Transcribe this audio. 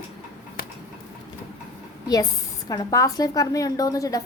Yes, കണ്ടോ? Past life കർമ്മയുണ്ടോ എന്ന് വെച്ചാൽ.